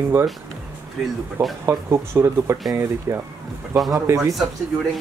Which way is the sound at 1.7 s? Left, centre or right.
Right.